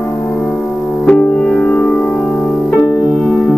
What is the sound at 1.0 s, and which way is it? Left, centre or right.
Music, centre.